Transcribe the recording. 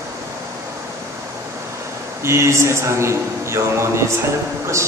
이 세상이 영원히 살 것이.